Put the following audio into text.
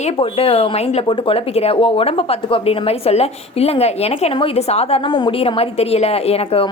போட்டு மைண்டில் போட்டு குழப்பிக்கிற, ஓ உடம்ப பார்த்துக்கோ அப்படின்ற மாதிரி சொல்ல, இல்லைங்க எனக்கு என்னமோ இது சாதாரணமாக முடிகிற மாதிரி தெரியல, எனக்கு.